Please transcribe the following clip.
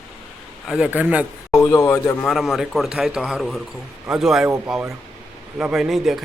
આજે ઘરના જો આજે મારામાં રેકોર્ડ થાય તો સારું હરખું. આ જો આવ્યો પાવર. એટલે ભાઈ નહીં દેખાય.